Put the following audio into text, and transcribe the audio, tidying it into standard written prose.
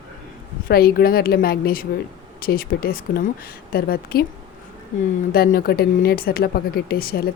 Fry కూడా అట్లా మ్యాగ్నేషన్ చేసి పెట్టేసుకున్నాము. తర్వాతకి దాన్ని ఒక 10 మినిట్స్ అట్లా పక్కకి పెట్టేసేయాలి.